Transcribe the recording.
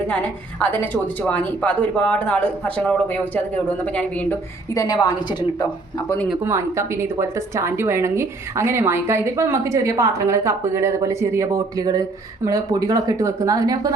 ഞാൻ അതന്നെ ചോദിച്ച് വാങ്ങി. ഇപ്പോൾ അത് ഒരുപാട് നാൾ വർഷങ്ങളോളം ഉപയോഗിച്ച് അത് കേടുവന്നപ്പോൾ ഞാൻ വീണ്ടും ഇതന്നെ വാങ്ങിച്ചിട്ടുണ്ട് കേട്ടോ. അപ്പോൾ നിങ്ങൾക്കും വാങ്ങിക്കാം. പിന്നെ ഇതുപോലത്തെ സ്റ്റാൻഡ് വേണമെങ്കിൽ അങ്ങനെ വാങ്ങിക്കാം. ഇതിപ്പോൾ നമുക്ക് ചെറിയ പാത്രങ്ങൾ, കപ്പുകൾ, അതുപോലെ ചെറിയ ബോട്ടിലുകൾ, നമ്മൾ പൊടികളൊക്കെ ഇട്ട് വെക്കുന്ന അതിനൊക്കെ.